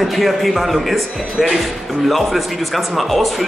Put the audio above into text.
Eine PRP-Behandlung ist, werde ich im Laufe des Videos ganz mal ausführlich